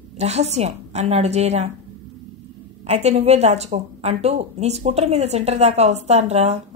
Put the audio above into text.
రహస్యం అన్నాడు జయరాం. అయితే నువ్వే దాచుకో అంటూ నీ స్కూటర్ మీద సెంటర్ దాకా వస్తాన్రా.